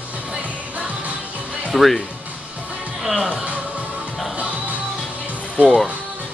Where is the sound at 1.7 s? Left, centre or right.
Centre.